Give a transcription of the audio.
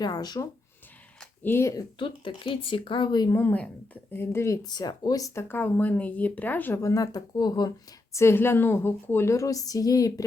Пряжу. І тут такий цікавий момент. Дивіться, ось така в мене є пряжа, вона такого цегляного кольору. З цієї